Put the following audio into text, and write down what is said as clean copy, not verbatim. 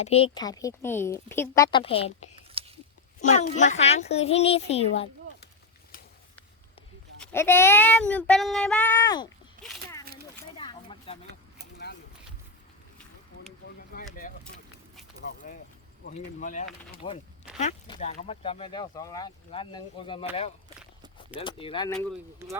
พริกถ่ายพริกนี่พริกบัตตะเพน มาค้างคืนที่นี่4 วัน เอเดมอยู่เป็นไงบ้าง เขามัดจำไว้แล้ว2 ล้าน โอนเงินมาให้แล้ว บอกเลยโอนเงินมาแล้วทุกคน ฮะ ที่ด่างเขามัดจำไว้แล้ว2 ล้านล้านหนึ่งโอนเงินมาแล้ว เดี๋ยวอีกล้านหนึ่งก็